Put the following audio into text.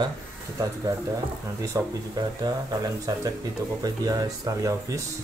Kita juga ada, nanti Shopee juga ada. Kalian bisa cek di Tokopedia Estalia Office.